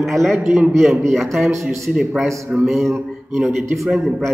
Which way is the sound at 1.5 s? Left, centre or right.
Right.